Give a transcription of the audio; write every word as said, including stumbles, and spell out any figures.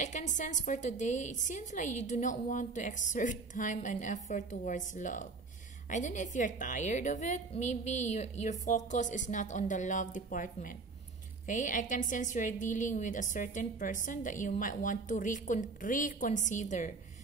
I can sense for today, it seems like you do not want to exert time and effort towards love. I don't know if you're tired of it. Maybe your, your focus is not on the love department. Okay, I can sense you're dealing with a certain person that you might want to recon- reconsider.